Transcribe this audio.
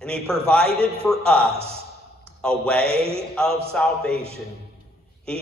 And he provided for us a way of salvation. He